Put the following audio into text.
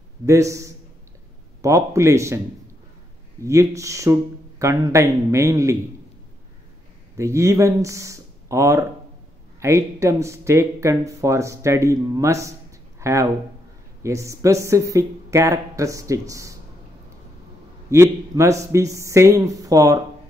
This population, it should contain mainly the events or items taken for study must have a specific characteristics. It must be same for